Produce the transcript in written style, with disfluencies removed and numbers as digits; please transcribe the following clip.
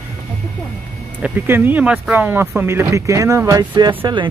É pequena. É pequenininha, mas para uma família pequena vai ser excelente.